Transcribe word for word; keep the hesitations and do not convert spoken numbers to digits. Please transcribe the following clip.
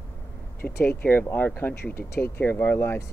To take care of our country, to take care of our lives.